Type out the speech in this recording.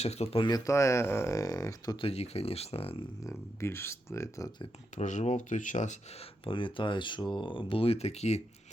Хто пам'ятає, хто тоді, звісно, більш проживав той час, пам'ятає, що були такі.